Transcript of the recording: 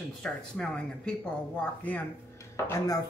Start smelling, and people will walk in and they'll